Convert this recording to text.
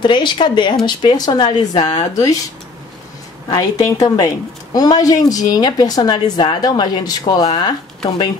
Três cadernos personalizados. Aí tem também uma agendinha personalizada, uma agenda escolar, também.